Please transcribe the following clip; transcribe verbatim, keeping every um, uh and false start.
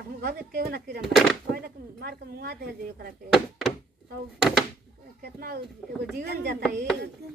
हम घर के केहू ना कीड़ा मारे, पहले के मार के मुआ देल जाई ओकरा के, तो कितना एगो जीवन जाता है।